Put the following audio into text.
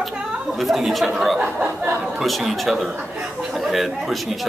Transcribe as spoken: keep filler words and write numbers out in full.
Lifting each other up and pushing each other ahead, pushing each other.